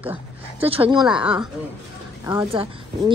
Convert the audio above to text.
这纯牛奶啊，然后再你。